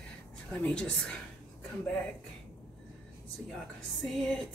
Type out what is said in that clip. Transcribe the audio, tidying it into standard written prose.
So let me just come back so y'all can see it.